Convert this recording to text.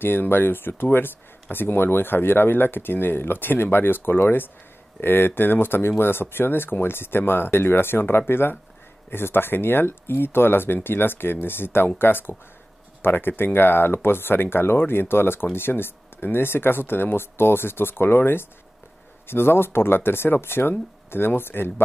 Tienen varios youtubers, así como el buen Javier Ávila, que lo tiene en varios colores. Tenemos también buenas opciones como el sistema de liberación rápida, eso está genial, y todas las ventilas que necesita un casco para que lo puedas usar en calor y en todas las condiciones. En este caso tenemos todos estos colores. Si nos vamos por la tercera opción, tenemos el